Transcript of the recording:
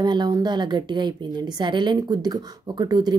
ఎలా ఉందో అలా గట్టిగా అయిపోయిందండి. సరేలేని కొద్దిగా ఒక 2-3.